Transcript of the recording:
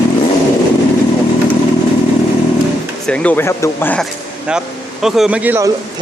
เสียงดุไหมครับดุมากนะครับ ก็คือเมื่อกี้เรา